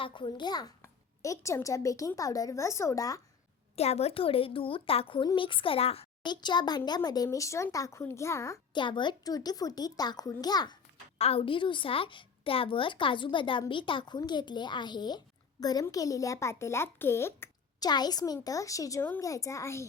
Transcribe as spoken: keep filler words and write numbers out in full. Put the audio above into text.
टाकून घ्या. एक चमचा बेकिंग पावडर व सोडा, त्यावर थोडे दूध टाकून मिक्स करा. केकच्या भांड्यामध्ये मिश्रण टाकून घ्या. त्यावर तुटी फुटी टाकून घ्या. आवडीनुसार त्यावर काजू बदाम बी टाकून घेतले आहे. गरम केलेल्या पातेल्यात केक चाळीस मिनिटं शिजवून घ्यायचा आहे.